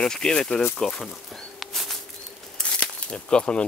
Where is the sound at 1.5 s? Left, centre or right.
Centre.